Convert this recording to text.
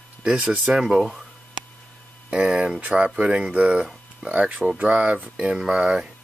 Disassemble and try putting the actual drive in my